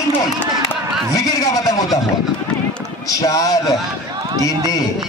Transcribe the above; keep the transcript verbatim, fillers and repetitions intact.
Wicket का पतन होता हुआ चार गेंदे।